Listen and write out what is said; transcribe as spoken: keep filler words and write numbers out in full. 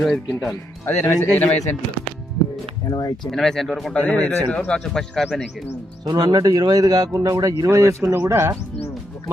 ఇరవై ఐదు క్వింటాలు. అదే ఎనభై ఎనభై సెంట్లు. ఎనభై ఎనభై సెంట్ల వరకు ఉంటుంది. ఇరవై ఎనభై సెంట్లు. వరకు రావచ్చు ఫస్ట్ కాపీ నీకు. సో నువ్వు అన్నట్టు ఇరవై ఐదు కాకుండా కూడా ఇరవై వేసుకున్నా కూడా.